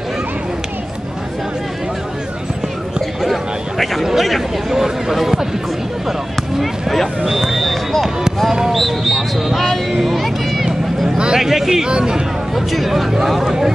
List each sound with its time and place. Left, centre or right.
3.7 s speech: centre
6.6 s speech: centre
7.2 s a sound: centre
11.1 s a sound: right
11.3 s speech: centre
12.5 s speech: centre